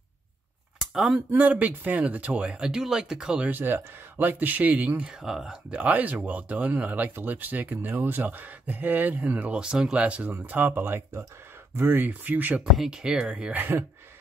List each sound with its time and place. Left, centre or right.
0.7 s a sound: centre
1.3 s speech: right
3.4 s speech: right
5.1 s speech: centre; by 12.6 s right
12.7 s speech: centre
13.6 s speech: right